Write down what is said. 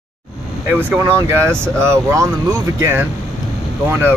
Hey, what's going on, guys? We're on the move again, going to